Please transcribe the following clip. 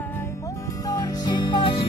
Mă întorc și pașii.